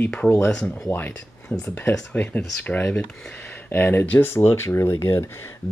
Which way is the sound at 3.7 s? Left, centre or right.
Left.